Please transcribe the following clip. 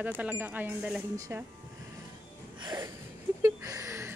Talaga kayang dalahin siya.